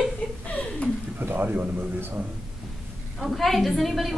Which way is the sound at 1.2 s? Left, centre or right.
Right.